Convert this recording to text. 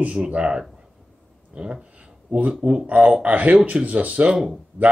Uso da água, né? A reutilização da